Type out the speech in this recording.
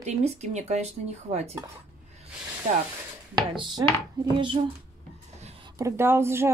Этой миски мне, конечно, не хватит. Так, дальше режу. Продолжаю.